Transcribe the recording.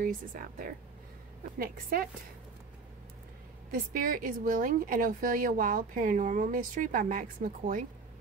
Is out there. Next set. The Spirit is Willing, an Ophelia Wild Paranormal Mystery by Max McCoy.